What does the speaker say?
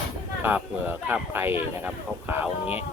คราบเหงื่อคราบไคลนะครับขาวๆอย่างเงี้ย